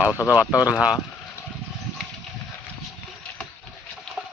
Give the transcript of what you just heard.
पावसाचं वातावरण हा.